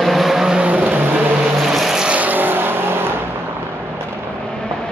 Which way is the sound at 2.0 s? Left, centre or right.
Right.